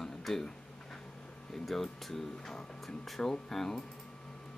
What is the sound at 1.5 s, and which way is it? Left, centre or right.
Speech, centre.